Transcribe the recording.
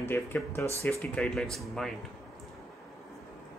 They have kept the safety guidelines in mind.